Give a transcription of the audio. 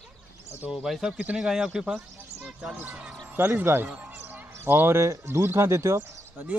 तो भाई साहब कितने गाय हैं आपके पास? 40 गाय। और दूध कहाँ देते हो आप?